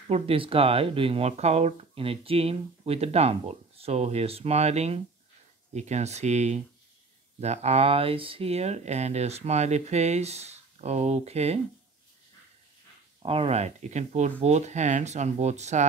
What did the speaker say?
Put this guy doing workout in a gym with a dumbbell. So he is smiling. You can see the eyes here and a smiley face. Okay. All right, you can put both hands on both sides.